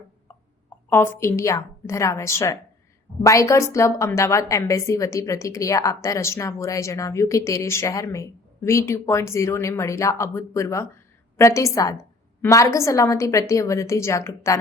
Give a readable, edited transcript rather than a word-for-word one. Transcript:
Of India ધરાવે છે. Bikers club Ahmedabad embassy વતી પ્રતિક્રિયા આપતા રચના વોરાએ જણાવ્યું કે તેરે શહેર મેં V 2.0ને મળેલા અભૂતપૂર્વ પ્રતિસાદ માર્ગ સલામતી પ્રત્યે વધતી જાગૃતતાનો.